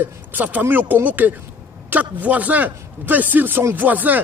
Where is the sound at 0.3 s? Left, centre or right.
Right.